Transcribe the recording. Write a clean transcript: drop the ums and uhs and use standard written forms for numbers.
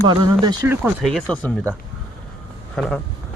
바르는데 실리콘 3개 썼습니다. 하나,